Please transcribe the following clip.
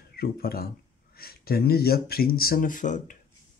Ropade han. Den nya prinsen är född.